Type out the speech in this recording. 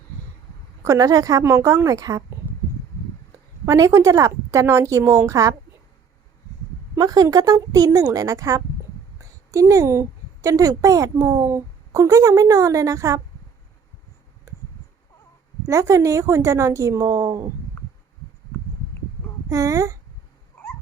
คุณอาเธอร์ครับ มองกล้องหน่อยครับ วันนี้คุณจะหลับจะนอนกี่โมงครับ เมื่อคืนก็ตั้งตี 1เลยนะครับ ตี 1จนถึง8 โมง คุณก็ยังไม่นอนเลยนะครับ แล้วคืนนี้คุณจะนอนกี่โมง ฮะ?